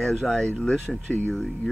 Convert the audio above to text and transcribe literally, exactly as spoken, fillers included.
As I listen to you,